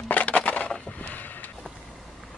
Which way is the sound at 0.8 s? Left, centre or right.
Left.